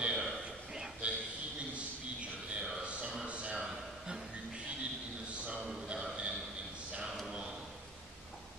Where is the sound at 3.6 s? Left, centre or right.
Centre.